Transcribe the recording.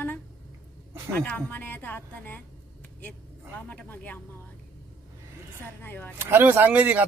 මට අම්මා නෑ තාත්තා නෑ. ඒත් ඔයා මට මගේ අම්මා වගේ. බුදු සරණයි ඔයාට. හරිම සංවේදී.